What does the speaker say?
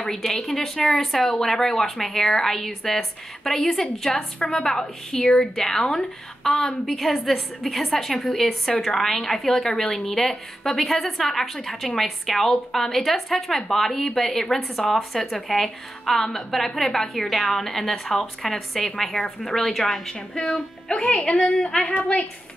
Everyday conditioner. So whenever I wash my hair, I use this, but I use it just from about here down, because that shampoo is so drying. I feel like I really need it, but because it's not actually touching my scalp, it does touch my body, but it rinses off, so it's okay. But I put it about here down, and this helps kind of save my hair from the really drying shampoo. Okay, and then I have like